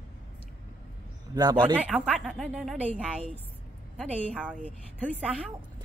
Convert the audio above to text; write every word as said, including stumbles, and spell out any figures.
Là bỏ đi. Nó, không có, nó, nó, nó đi ngày, nó đi hồi thứ sáu.